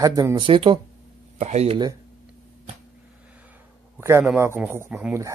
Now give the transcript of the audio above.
حد أنا نسيته تحية له. وكان معكم أخوكم محمود.